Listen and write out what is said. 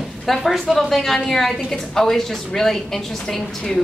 The first little thing on here, I think it's always just really interesting to